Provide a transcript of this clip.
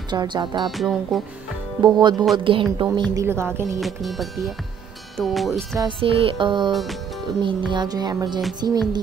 चढ़ जाता है, आप लोगों को बहुत बहुत घंटों मेहंदी लगा के नहीं रखनी पड़ती है। तो इस तरह से मेहंदियाँ जो है इमरजेंसी मेहंदी।